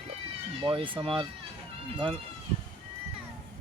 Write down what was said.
বয়স আমার ধরেন।